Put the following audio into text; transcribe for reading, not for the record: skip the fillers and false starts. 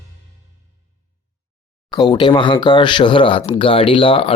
कवठे महांकाळ शहरात गाडीला.